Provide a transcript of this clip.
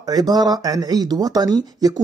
عبارة عن عيد وطني يكون.